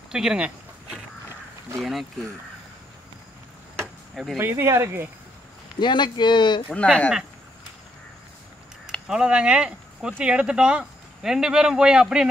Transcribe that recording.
தூக்கிடுங்க. இது எனக்கு. எப்படி இருக்கு? இது யாருக்கு? எனக்கு. ஒன்றும் ஆகாது. அவ்வளோதாங்க, கொத்தி எடுத்துட்டோம். ரெண்டு பேரும் போய் அப்படியே.